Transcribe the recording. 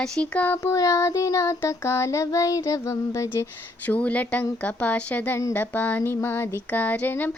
काशिकापुराधिनाथ कालभैरवं भजे। शूलटङ्कपाशदण्डपाणिमादिकारणं।